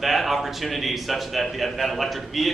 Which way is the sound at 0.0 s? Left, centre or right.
Centre.